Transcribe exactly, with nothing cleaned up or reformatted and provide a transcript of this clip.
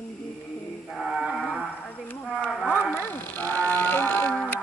No, month, as in month. Oh, month. In, in.